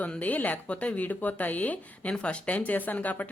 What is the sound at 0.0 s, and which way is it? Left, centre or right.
Speech, left.